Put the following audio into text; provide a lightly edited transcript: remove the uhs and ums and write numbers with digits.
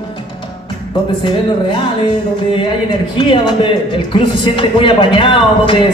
Donde se ven los reales, donde hay energía, donde el cruz se siente muy apañado, donde